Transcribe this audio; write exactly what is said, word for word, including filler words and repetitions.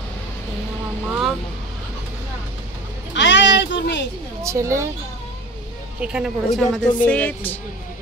এই আমার মা, ছেলে, এখানে পড়েছে আমাদের সেট।